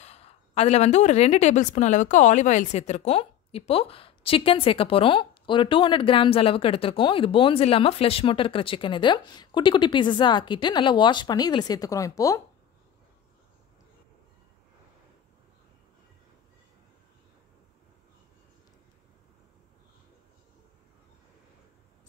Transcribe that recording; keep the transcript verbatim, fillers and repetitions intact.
அதில் வந்து ஒரு ரெண்டு டேபிள் ஸ்பூன் அளவுக்கு ஆலிவ் ஆயில் சேர்த்துருக்கோம். இப்போது சிக்கன் சேர்க்க போகிறோம். ஒரு two hundred grams அளவுக்கு எடுத்திருக்கோம். இது போன்ஸ் இல்லாமல் ஃப்ளெஷ் மட்டும் இருக்கிற சிக்கன். இது குட்டி குட்டி பீசஸாக ஆக்கிட்டு நல்லா வாஷ் பண்ணி இதில் சேர்த்துக்கிறோம். இப்போது.